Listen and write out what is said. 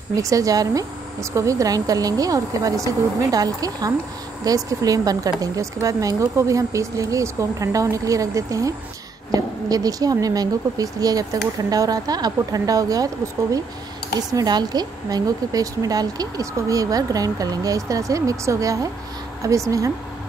Mixer jar में इसको भी ग्राइंड कर लेंगे और उसके बाद इसी दूध में डाल के हम गैस की फ्लेम बंद कर देंगे। उसके बाद मैंगो को भी हम पीस लेंगे। इसको हम ठंडा होने के लिए रख देते हैं। जब ये देखिए हमने मैंगो को पीस लिया जब तक वो ठंडा हो रहा था। अब वो ठंडा हो गया है तो उसको भी इसमें डाल के, मैंगो की पेस्ट में डाल के इसको भी एक बार ग्राइंड कर लेंगे। इस तरह से मिक्स हो गया है। अब इसमें हम